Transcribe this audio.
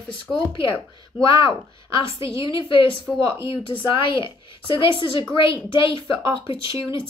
For Scorpio. Wow. Ask the universe for what you desire. So this is a great day for opportunity.